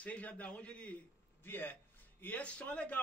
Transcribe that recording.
Seja da onde ele vier. E esse som é legal.